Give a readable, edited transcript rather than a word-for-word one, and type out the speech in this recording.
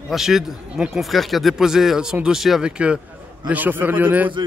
Rachid, mon confrère qui a déposé son dossier avec les chauffeurs lyonnais.